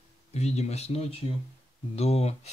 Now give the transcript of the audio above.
Видимость ночью до